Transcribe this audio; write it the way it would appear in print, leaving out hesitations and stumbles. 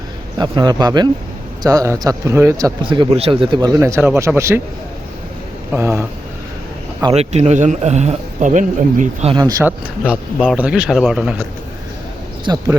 আপনারা পাবেন। চাঁদপুর হয়ে চাঁদপুর থেকে বরিশাল যেতে পারবেন। এছাড়াও পাশাপাশি আরও একটি নৌযান পাবেন এমভি ফারহান 7, রাত 12টা থেকে 12:30 নাগাদ চাঁদপুরে।